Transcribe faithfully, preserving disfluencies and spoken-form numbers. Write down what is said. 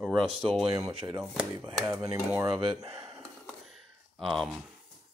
A Rust-Oleum, which I don't believe I have any more of it. Um,